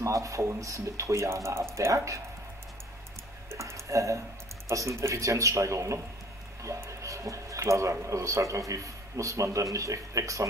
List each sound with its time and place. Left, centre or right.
0.0 s speech: right
3.4 s tick-tock: right
4.6 s speech: right